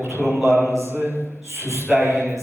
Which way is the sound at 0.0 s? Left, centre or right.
Right.